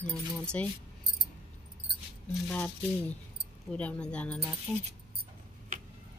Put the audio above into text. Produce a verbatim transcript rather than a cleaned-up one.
यहाँ म चाहिँ बाती पुर्याउन जान लागेको।